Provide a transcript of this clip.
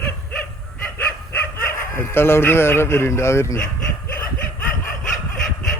അടുത്ത ആൾ അവിടുന്ന് വേറെ വരുന്നുണ്ട്, ആ വരുന്നു.